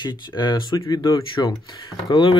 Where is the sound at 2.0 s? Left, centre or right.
Left.